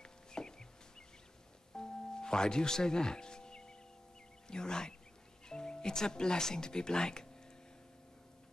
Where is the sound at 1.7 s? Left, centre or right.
Left.